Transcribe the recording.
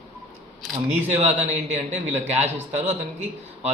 మీ సేవ అతను ఏంటి అంటే వీళ్ళ క్యాష్ ఇస్తారు అతనికి.